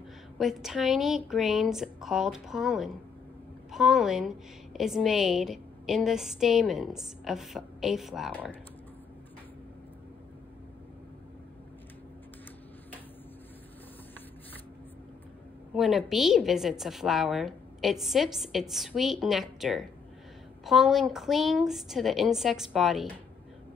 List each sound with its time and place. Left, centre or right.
0.4 s a woman's voice: centre
15.7 s a woman's voice: centre